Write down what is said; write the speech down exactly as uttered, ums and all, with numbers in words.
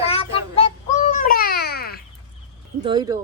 মা কাটবে কুমড়া। দইরো।